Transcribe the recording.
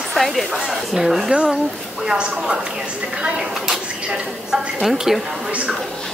Excited. Here we go. We ask all our guests to kindly remain seated until Thank you.